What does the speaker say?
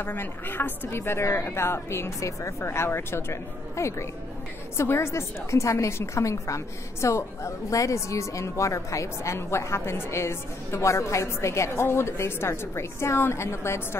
Government has to be better about being safer for our children. I agree. So where is this contamination coming from? So lead is used in water pipes, and what happens is the water pipes, they get old, they start to break down, and the lead starts